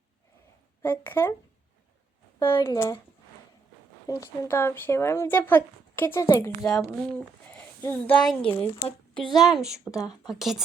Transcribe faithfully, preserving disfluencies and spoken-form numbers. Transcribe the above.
Bakın. Böyle. Bunun içinde daha bir şey var mı? Bir de paketi de güzel. Bunun cüzdan gibi. Bak, güzelmiş bu da paket.